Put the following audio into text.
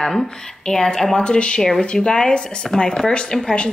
And I wanted to share with you guys my first impressions.